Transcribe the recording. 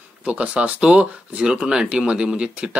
तो कसा असतो? 0 टू 90 मध्ये, म्हणजे थिटा.